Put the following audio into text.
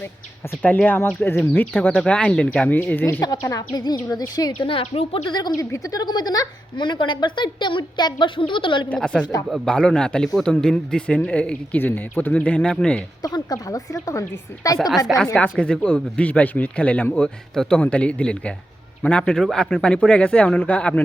আচ্ছা, তাইলে আমাকে এই যে মিথ্যা কথা কয়ে আনলেন কি? আমি এই জিনিস মিথ্যা কথা না, আপনি জিনিসগুলো যে সেই হইতো না, আপনি উপর তো যেরকম যে ভিতরটা এরকম হইতো না, মনে করেন একবার সাইডটা মুইটা একবার সুন্দর মতো ললিপপের মতো আচ্ছা, চুষতাম। ভালো না, তাহলে প্রথম দিন দিছেন কি জন্যে? প্রথম দিন দেখেন না আপনি? তখন ভালো ছিল, তখন দিছি, তাই তো আচ্ছা, আজকে যে 20-22 মিনিট খেলাইলাম, ও তো তখন তাহলে দিলেন কে? মানে আপনার পানি পড়ে গেছে, এখন হলো আপনার।